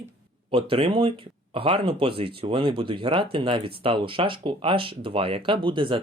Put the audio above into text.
Отримують гарну позицію. Вони будуть грати на відсталу шашку H2, яка буде.